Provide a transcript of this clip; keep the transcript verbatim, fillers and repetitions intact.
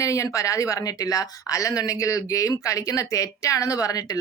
ഞാൻ പരാതി പറഞ്ഞിട്ടില്ല, അല്ലെന്നുണ്ടെങ്കിൽ ഗെയിം കളിക്കുന്ന തെറ്റാണെന്ന് പറഞ്ഞിട്ടില്ല.